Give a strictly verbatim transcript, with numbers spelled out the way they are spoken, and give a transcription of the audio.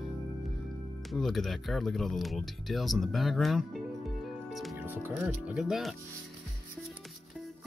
Look at that card. Look at all the little details in the background. It's a beautiful card. Look at that.